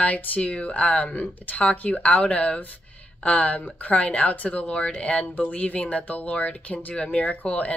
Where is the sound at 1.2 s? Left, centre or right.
Left.